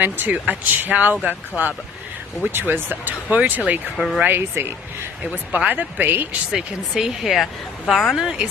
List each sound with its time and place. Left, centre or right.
0.0 s speech: right
2.5 s speech: right
3.9 s speech: centre
4.4 s speech: right
5.7 s speech: right
6.5 s speech: centre